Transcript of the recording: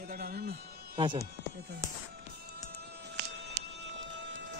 कहाँ छ?